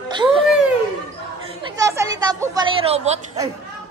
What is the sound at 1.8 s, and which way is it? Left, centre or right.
A woman's voice, centre.